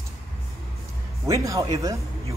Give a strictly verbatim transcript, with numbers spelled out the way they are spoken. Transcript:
When, however, you